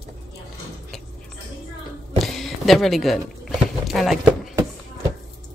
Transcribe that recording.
Okay. They're really good. I like them.